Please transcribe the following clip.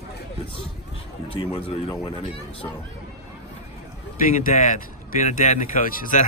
It's your team wins it or you don't win anything. So, being a dad and a coach, is that